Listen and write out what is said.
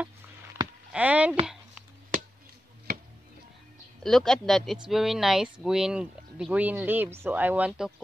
And look at that, it's very nice green, the green leaves. So I want to